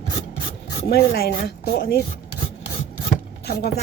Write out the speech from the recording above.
ไม่เป็นไรนะโต๊ะอันนี้ ทำความสะ